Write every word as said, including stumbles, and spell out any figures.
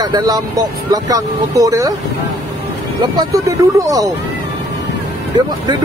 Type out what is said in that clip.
Dalam box belakang motor dia. Lepas tu dia duduk tau. Dia, dia.